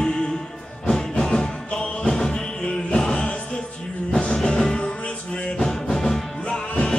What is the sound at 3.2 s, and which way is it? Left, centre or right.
Music, left.